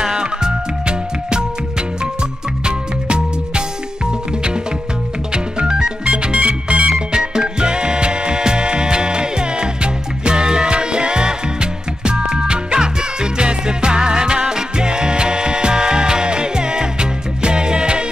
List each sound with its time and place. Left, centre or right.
0.0 s music: centre
2.6 s music: right
5.3 s music: right